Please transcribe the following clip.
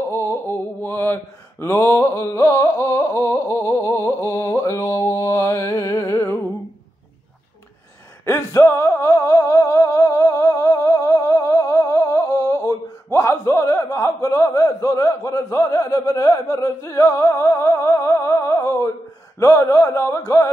Lo lo lo. İnsan وحزانه محب كلام زاره خرزانه لبنه من رزيان لا لا لا.